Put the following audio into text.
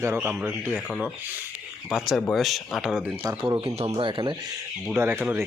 আমরা কিন্তু এখনও বাচ্চার বয়স 18 দিন, তারপরেও কিন্তু আমরা এখানে বুডার এখনও।